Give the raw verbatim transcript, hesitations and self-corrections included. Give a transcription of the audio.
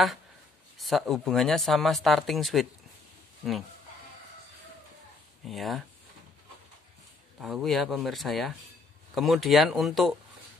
Hubungannya sama starting switch. Nih. Ya. Tahu ya pemirsa ya. Kemudian untuk